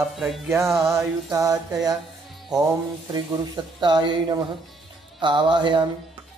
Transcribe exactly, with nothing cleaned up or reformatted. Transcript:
પ્રજ્ઞાયુતા ચયા. ઓમ શ્રી ગુરુ સત્તાય નમઃ. આવાહયામિ.